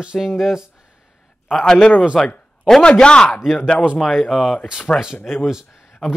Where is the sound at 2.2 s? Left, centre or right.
Centre.